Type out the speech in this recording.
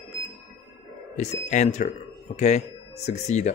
It's enter. Okay, succeed.